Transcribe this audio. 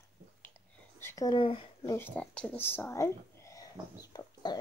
Just gonna move that to the side. Just pop that.